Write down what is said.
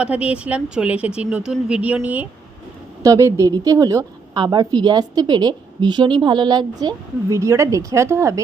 কথা দিয়েছিলাম, চলে এসেছি নতুন ভিডিও নিয়ে। তবে দেরিতে হলেও আবার ফিরে আসতে পেরে ভীষণই ভালো লাগছে। ভিডিওটা দেখে হয়তো হবে।